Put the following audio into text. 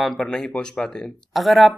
पर नहीं पहुंच पाते। अगर आप